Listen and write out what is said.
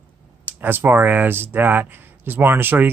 As far as that, just wanted to show you.